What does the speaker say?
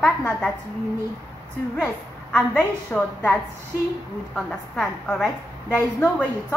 Partner that you need to rest. I'm very sure that she would understand, all right? There is no way you talk.